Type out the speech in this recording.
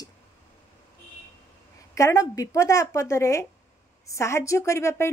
କାରଣ ବିପଦ ଆପଦରେ ସାହାଯ୍ୟ କରିବା ପାଇଁ।